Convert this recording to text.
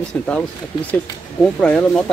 Centavos. Aqui você compra ela, nota.